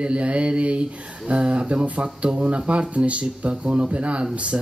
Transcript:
Gli aerei, abbiamo fatto una partnership con Open Arms.